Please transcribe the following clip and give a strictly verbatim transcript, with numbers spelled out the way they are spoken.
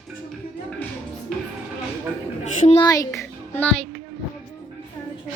Şu Nike. Nike.